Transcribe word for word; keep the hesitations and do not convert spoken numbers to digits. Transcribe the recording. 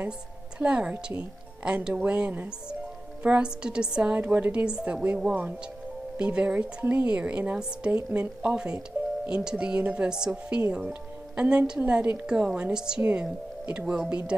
Clarity and awareness, for us to decide what it is that we want, be very clear in our statement of it into the universal field, and then to let it go and assume it will be done.